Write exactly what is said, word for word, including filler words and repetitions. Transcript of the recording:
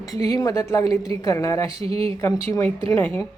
कुठलीही मदत लागली तरी करणार, अशी ही एक आमची मैत्रीण आहे.